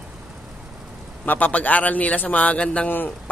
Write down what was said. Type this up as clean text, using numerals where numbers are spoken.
Mapapag-aral nila sa mga gandang.